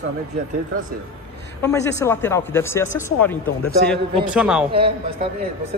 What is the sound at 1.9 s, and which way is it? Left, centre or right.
Speech, centre.